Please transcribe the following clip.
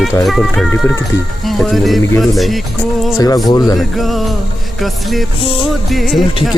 होतो. अरे पण थंडी पण किती, त्याच्यामुळे मी गेलो नाही. सगळा घोल झाला. चला ठीक आहे.